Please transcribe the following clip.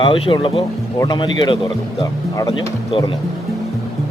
ആവശ്യമുള്ളപ്പോൾ ഓട്ടോമാറ്റിക്കായിട്ട് തുറക്കും. ഇതാ അടഞ്ഞു, തുറന്നു.